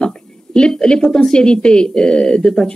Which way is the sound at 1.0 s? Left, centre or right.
Centre.